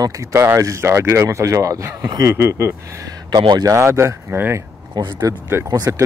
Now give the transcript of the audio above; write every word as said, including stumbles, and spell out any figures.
Que tá, a grama tá gelada. Tá molhada, né? Com certeza, com certeza.